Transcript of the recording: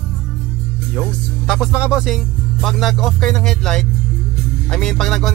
Yo. Tapos mga bossing, pag nag-off kayo ng headlight, I mean pag nag-on